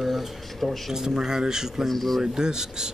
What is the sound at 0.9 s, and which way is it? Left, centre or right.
Speech, centre.